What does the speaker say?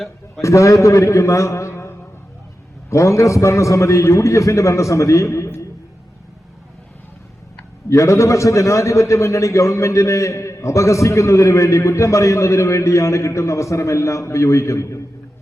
പഞ്ചായത്ത് ഭരിക്കുന്ന കോൺഗ്രസ് ഭരണസമിതി, UDFന്റെ ഭരണസമിതി ഇടതുപക്ഷ ജനാധിപത്യ മുന്നണി ഗവൺമെന്റിനെ അപഹസിക്കുന്നതിന് വേണ്ടി, കുറ്റം പറയുന്നതിന് വേണ്ടിയാണ് കിട്ടുന്ന അവസരമെല്ലാം ഉപയോഗിക്കുന്നത്.